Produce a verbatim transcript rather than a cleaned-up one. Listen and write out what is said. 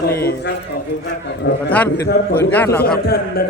นี่ ครับขอบคุณครับขอบคุณ ประธานขึ้นเปิดงานแล้วครับ ท่านนะ